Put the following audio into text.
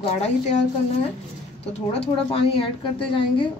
गाढ़ा ही तैयार करना है, तो थोड़ा थोड़ा पानी ऐड करते जाएंगे।